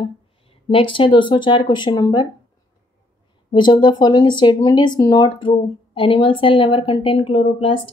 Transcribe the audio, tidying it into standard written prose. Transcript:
Next है 204 question number, which of the following statement is not true? Animal cell never contain chloroplast.